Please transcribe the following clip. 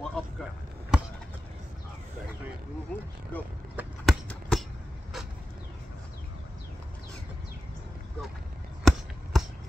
One uppercut. Same thing. Mm-hmm. Go. Go.